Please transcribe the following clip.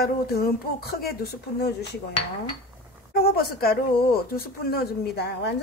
가루 듬뿍 크게 2스푼 넣어주시고요. 표고버섯 가루 2스푼 넣어줍니다. 완전.